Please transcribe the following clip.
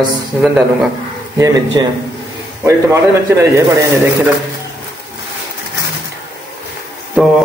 Season डालूंगा। ये मिर्चें हैं और ये टमाटर मिर्चें मेरे ये पड़े हैं, ये देखिए इधर। तो।